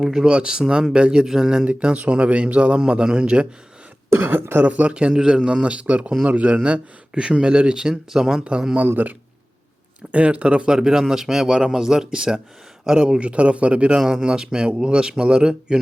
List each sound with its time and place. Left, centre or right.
0.0 s a man's voice: centre
1.6 s a man's voice: right
4.1 s speech: right
4.6 s a man's voice: right
7.1 s a man's voice: right
10.1 s a man's voice: right
14.0 s a man's voice: centre